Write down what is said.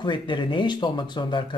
Kuvvetleri neye eşit olmak zorunda arkadaşlar?